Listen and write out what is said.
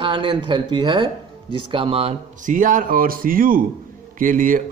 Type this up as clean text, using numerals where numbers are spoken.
Ion enthalpy है जिसका मान Cr और Cu के लिए।